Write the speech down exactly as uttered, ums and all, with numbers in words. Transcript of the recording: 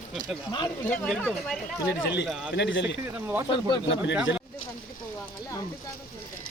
இல்ல, வரும், அந்த மாதிரிலாம். பின்னாடி ஜல்லி, பின்னாடி ஜல்லி. நம்ம வாட்ஸ்அப் போட்டு பின்னாடி ஜல்லி. வந்து வந்துட்டு போவாங்கல்ல, அதுக்காக சொல்றேன்.